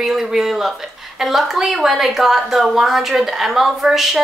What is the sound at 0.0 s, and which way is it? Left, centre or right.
A woman's voice, centre.